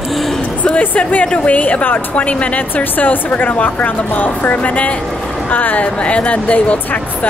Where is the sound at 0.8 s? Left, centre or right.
Left.